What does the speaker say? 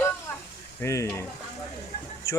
นี่